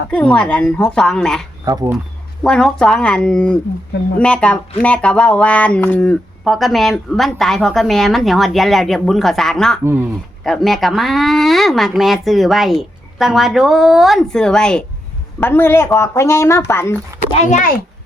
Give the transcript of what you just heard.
คืองวดอัน62แหม ครับผม งวด62อัน แม่ก็เว้าว่าอันพ่อกับแม่วันตายพ่อกับแม่มันสิฮอดเดือนแล้วเดี๋ยวบุญข้าวสากเนาะ อืม ก็แม่ก็มากมากแม่ซื้อไว้ตั้งว่าโดนซื้อไว้บัดมือเลขออกไปไงมาฝันยายยาย